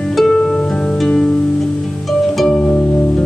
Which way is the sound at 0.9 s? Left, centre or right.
Centre.